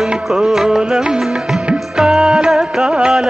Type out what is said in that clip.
கோலம் கால கால.